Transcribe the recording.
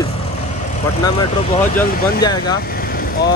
Patna metro बहुत जल्द बन जाएगा। और।